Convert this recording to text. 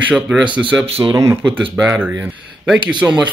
Finish up the rest of this episode, I'm going to put this battery in. Thank you so much.